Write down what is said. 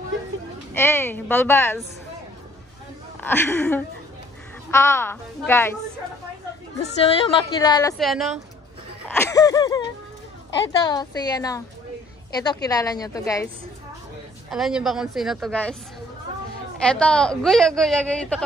Eh, Balbaz. Ah, guys. Gusto niyo makilala si ano? Ito, si ano. Ito, kilala niyo to, guys. Alam niyo ba kung sino to, guys? Ito, guya, guya, guya. Ito.